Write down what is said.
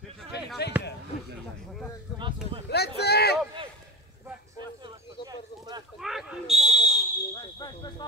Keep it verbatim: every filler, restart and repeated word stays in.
Plecy!